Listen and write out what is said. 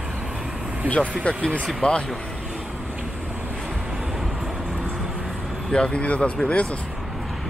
Que já fica aqui nesse bairro, que é a Avenida das Belezas.